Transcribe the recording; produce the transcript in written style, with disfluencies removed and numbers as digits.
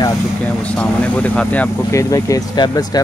आ चुके हैं वो सामने, वो दिखाते हैं आपको cage by cage, step by step।